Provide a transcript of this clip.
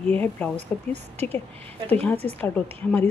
ये है ब्लाउज़ का पीस, ठीक है। तो यहाँ से स्टार्ट होती है हमारी।